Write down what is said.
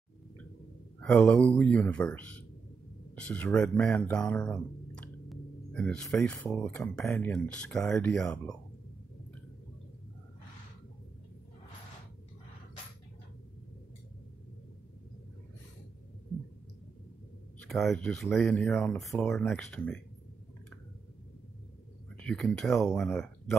Hello, universe. This is Red Man Donner and his faithful companion, Sky Diablo. Sky's just laying here on the floor next to me. But you can tell when a